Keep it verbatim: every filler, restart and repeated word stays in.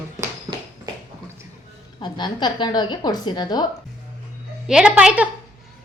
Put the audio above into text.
ಅದು ನಾನು ಕರ್ಕೊಂಡೋಗಿ ಕೊಡ್ಸಿರೋದು. ಹೇಳಪ್ಪ, ಆಯಿತು.